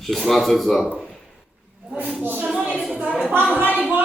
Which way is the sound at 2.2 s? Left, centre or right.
Right.